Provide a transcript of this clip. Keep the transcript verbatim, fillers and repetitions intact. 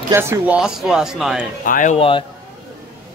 Guess who lost last night? Iowa.